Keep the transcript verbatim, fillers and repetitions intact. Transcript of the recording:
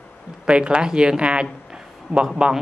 ពេលខ្លះយើងអាចបោះបង់។